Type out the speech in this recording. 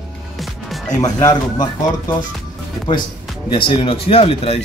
Hay más largos, más cortos. Después de acero inoxidable tradicional.